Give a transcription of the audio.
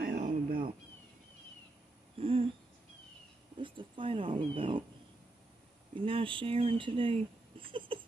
Fight all about? What's the fight all about? You're not sharing today?